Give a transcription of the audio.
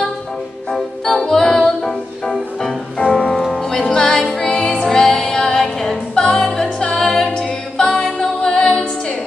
The world. With my freeze ray, I can find the time to find the words to.